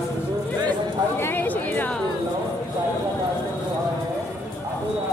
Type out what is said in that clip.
Jai Shri Ram.